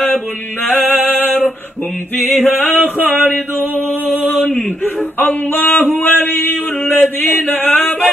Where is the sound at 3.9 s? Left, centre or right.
Left.